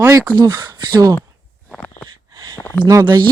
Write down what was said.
Лайкнув, все. Надо.